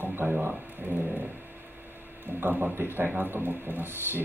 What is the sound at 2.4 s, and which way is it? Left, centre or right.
Speech, right.